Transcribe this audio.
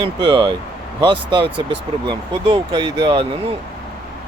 MPI. Газ ставиться без проблем. Ходовка ідеальна. Ну,